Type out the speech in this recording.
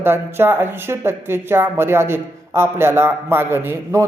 80%च्या मर्यादित आपल्याला मागणी नोंद.